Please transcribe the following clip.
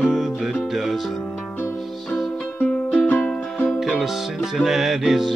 The dozens, till a Cincinnati.